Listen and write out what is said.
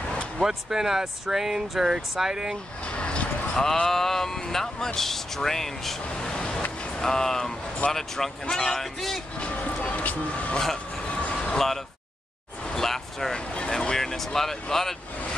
What's been strange or exciting? Not much strange. A lot of drunken times. A lot of laughter and weirdness. A lot of.